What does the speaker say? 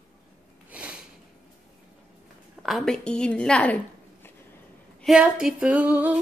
I've been eating a lot of healthy food.